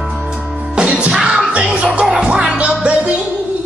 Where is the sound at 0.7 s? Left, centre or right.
Centre.